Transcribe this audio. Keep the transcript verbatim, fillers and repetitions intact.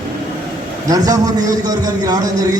నర్సాపూర్ నియోజకవర్గానికి రావడం జరిగింది.